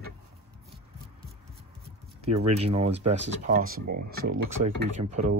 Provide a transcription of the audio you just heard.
the original as best as possible. So it looks like we can put a